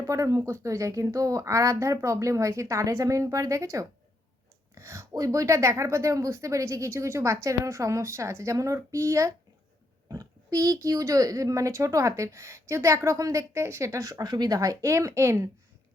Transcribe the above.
পর ওর মুখস্থ হয়ে যায়, কিন্তু আরাধ্যার প্রবলেম হয়। সেই তারে জমিন পর দেখেছো? ওই বইটা দেখার পর আমি বুঝতে পেরেছি কিছু কিছু বাচ্চার এরকম সমস্যা আছে। যেমন ওর P P Q মানে ছোটো হাতের যেহেতু একরকম দেখতে, সেটা অসুবিধা হয়। MN।